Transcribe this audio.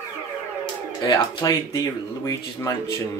I played the Luigi's Mansion.